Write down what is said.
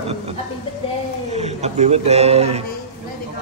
Happy birthday. Happy birthday.